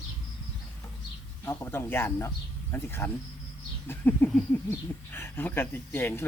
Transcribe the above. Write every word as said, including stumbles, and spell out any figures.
เอาก็บ่ต้องย่านเนาะมันสิขัน เอากะสิแจง